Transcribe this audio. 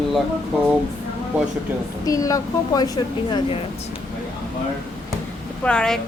3,65,000 টাকা। 3,65,000 আছে। এরপর আর।